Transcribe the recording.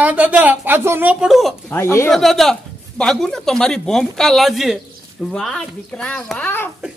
હા દાદા, પાછો ન પડો. હા, દાદા ભાગું ને તો મારી ભોમકા લાજે. વાહ દીકરા વાહ.